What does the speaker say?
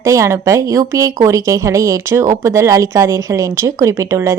அனுப்ப UPI கோரிக்கைகளை ஏற்று ஒப்புதல் அளிக்காதீர்கள் என்று குறிப்பிட்டுள்ளது.